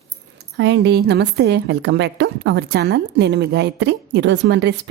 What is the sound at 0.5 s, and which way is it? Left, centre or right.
A woman's voice, right.